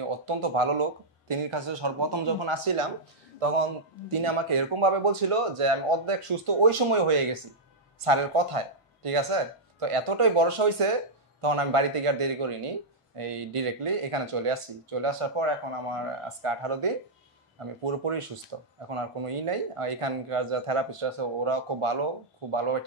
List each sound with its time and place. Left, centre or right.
0.0 s speech: right
3.3 s a man's voice: right
4.1 s speech: right